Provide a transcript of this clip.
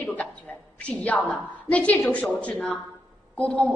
种感觉是一样的。那这种手指呢，沟通。